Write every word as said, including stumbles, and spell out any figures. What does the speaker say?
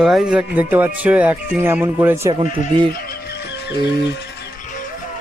Guys দেখতে পাচ্ছ acting এমন করেছে এখন টুপির এই।